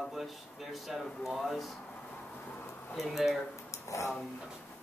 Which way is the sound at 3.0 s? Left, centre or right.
Centre.